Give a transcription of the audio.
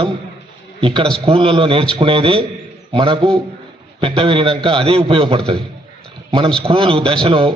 ఇక్కడ స్కూళ్ళలో నేర్చుకునేదే మనకు పెద్ద పెరిగినాక అదే ఉపయోగపడుతుంది. మనం స్కూలు దశలో.